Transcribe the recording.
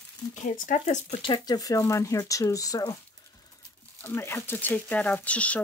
Okay, it's got this protective film on here too, so I might have to take that off to show